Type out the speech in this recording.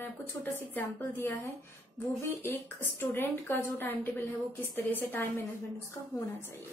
आपको छोटा सा एग्जाम्पल दिया है, वो भी एक स्टूडेंट का जो टाइम टेबल है वो किस तरह से टाइम मैनेजमेंट उसका होना चाहिए।